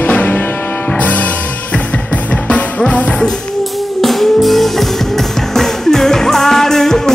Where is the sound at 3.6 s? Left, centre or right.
Centre.